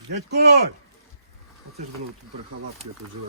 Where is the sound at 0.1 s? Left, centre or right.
Right.